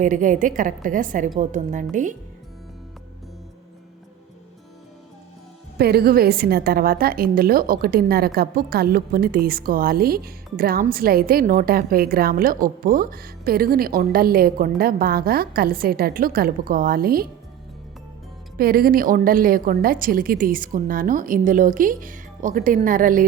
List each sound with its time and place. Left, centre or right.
0.0 s a woman's voice: right
5.7 s a woman's voice: right
18.5 s a woman's voice: right